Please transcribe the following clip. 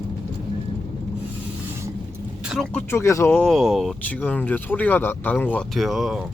트렁크 쪽에서 지금 이제 소리가 나는 것 같아요.